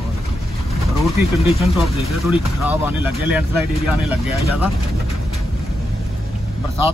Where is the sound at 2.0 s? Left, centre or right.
Left.